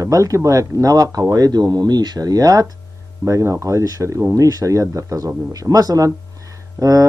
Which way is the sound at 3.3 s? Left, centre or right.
Right.